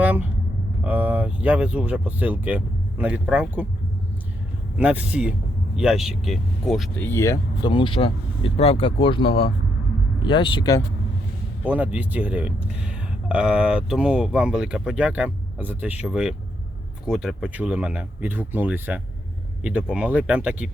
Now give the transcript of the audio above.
Вам. Я везу вже посилки на відправку. На всі ящики кошти є, тому що відправка кожного ящика понад 200 гривень. Тому вам велика подяка за те, що ви вкотре почули мене, відгукнулися і допомогли. Прям так і.